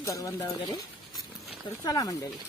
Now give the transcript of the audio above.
करवंद वगैरे. तर चला मंडळी.